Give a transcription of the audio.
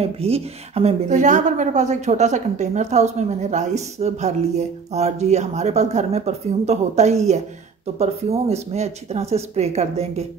भी हमें मिलेगी। तो यहाँ पर मेरे पास एक छोटा सा कंटेनर था, उसमें मैंने राइस भर लिए। और जी हमारे पास घर में परफ्यूम तो होता ही है, तो परफ्यूम इसमें अच्छी तरह से स्प्रे कर देंगे।